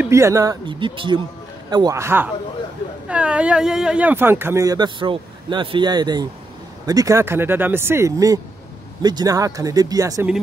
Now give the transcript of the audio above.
Ebia na biribi pie mu wɔ aha a, yɛmfa nkame, yɛbɛfrɛ wo na afei yɛayɛ dɛn. Madi kan aka no dada, me se mɛgyina ha aka no da biara sɛ menim.